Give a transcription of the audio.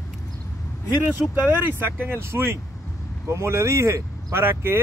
Giren su cadera y saquen el swing. Como le dije, para que